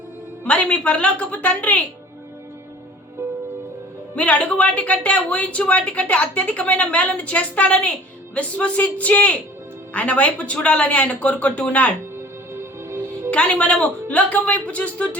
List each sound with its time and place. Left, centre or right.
0.4 s speech: centre
4.1 s speech: centre
13.3 s speech: centre